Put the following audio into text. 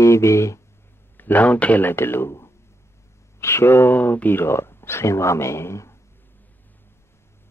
ည်းဖြည်းလောင်းထည့်လိုက်တယ်လို့လျှောပြီးတော့ဆင်းသွားမယ်။